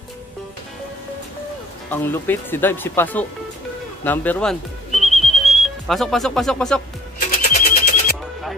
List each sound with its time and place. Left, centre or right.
1.9 s speech: centre
4.0 s music: centre
7.4 s a sound: left